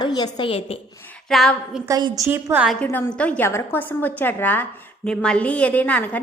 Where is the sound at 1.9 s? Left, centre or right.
Centre.